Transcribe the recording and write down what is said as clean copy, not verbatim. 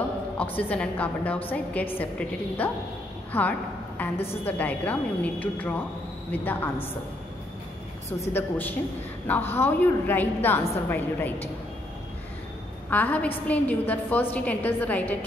Oxygen and carbon dioxide get separated in the heart, and this is the diagram you need to draw with the answer. So see the question. Now how you write the answer while you writing. I have explained you that first it enters the right